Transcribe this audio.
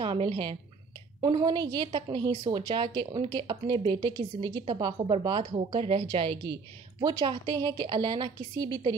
शामिल हैं। उन्होंने ये तक नहीं सोचा कि उनके अपने बेटे की ज़िंदगी तबाह बर्बाद होकर रह जाएगी। वो चाहते हैं कि अलेना किसी भी तरीके।